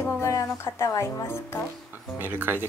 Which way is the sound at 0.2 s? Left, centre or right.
Left.